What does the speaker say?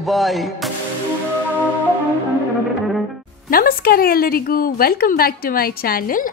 Bye. ನಮಸ್ಕಾರ ಎಲ್ಲರಿಗೂ, welcome back to my channel.